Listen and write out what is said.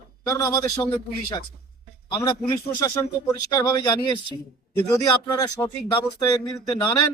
কারণ আমাদের সঙ্গে পুলিশ আছে। আমরা পুলিশ প্রশাসনকে পরিষ্কারভাবে জানিয়ে এসেছি যে যদি আপনারা সঠিক ব্যবস্থা এর বিরুদ্ধে না নেন।